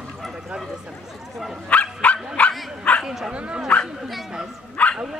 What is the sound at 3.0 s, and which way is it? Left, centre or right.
Speech, centre.